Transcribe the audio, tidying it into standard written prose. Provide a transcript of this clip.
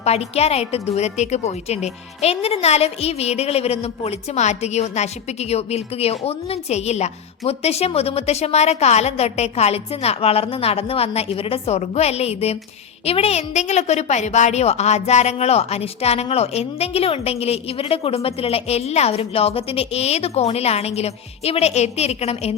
പഠിക്കാനായിട്ട് ദൂരത്തേക്ക് പോയിട്ടുണ്ട്. എന്നിരുന്നാലും ഈ വീടുകൾ ഇവരൊന്നും പൊളിച്ചു മാറ്റുകയോ നശിപ്പിക്കുകയോ വിൽക്കുകയോ ഒന്നും ചെയ്യില്ല. മുത്തശ്ശൻ മുതുമുത്തശ്ശന്മാരെ കാലം തൊട്ടേ കളിച്ച് വളർന്ന് നടന്നു വന്ന ഇവരുടെ സ്വർഗമല്ലേ ഇത്. ഇവിടെ എന്തെങ്കിലുമൊക്കെ ഒരു പരിപാടിയോ ആചാരങ്ങളോ അനുഷ്ഠാനങ്ങളോ എന്തെങ്കിലും ഉണ്ടെങ്കിൽ ഇവരുടെ കുടുംബത്തിലുള്ള എല്ലാവരും ലോകത്തിന്റെ ഏത് കോണിലാണെങ്കിലും ഇവിടെ എത്തിയിരിക്കണം.